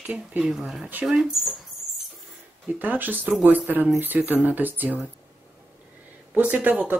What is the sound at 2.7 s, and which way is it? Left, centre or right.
Speech, right.